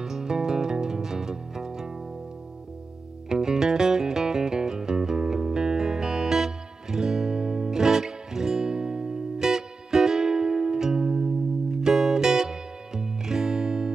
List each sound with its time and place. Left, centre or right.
0.0 s music: centre
3.3 s music: centre